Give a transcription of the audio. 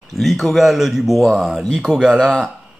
Lycogale du bois, Lycogala.